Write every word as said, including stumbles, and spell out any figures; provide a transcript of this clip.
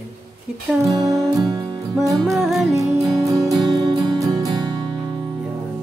Kitang mamahalin. Yan.